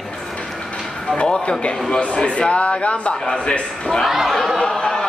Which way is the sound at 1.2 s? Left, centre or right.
Left.